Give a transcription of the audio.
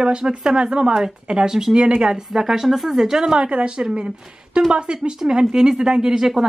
Başlamak istemezdim ama evet, enerjim şimdi yerine geldi. Sizler karşımdasınız ya canım arkadaşlarım benim. Dün bahsetmiştim ya hani Denizli'den gelecek olan.